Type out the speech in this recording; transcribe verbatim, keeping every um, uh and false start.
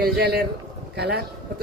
ঝালের কালার।